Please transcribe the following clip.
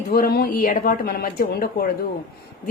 దూరము, ఈ ఎడబాటు మన మధ్య ఉండకూడదు.